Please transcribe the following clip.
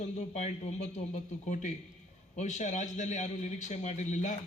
1.99 ಕೋಟಿ. ಬಹುಶಃ ರಾಜ್ಯದಲ್ಲಿ ಯಾರೂ ನಿರೀಕ್ಷೆ ಮಾಡಿರಲಿಲ್ಲ.